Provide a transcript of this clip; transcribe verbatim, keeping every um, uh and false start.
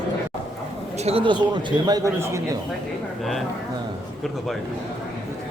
최근 들어서 오늘 제일 많이 걸으시겠네요. 네. 네. 그렇다 봐야죠.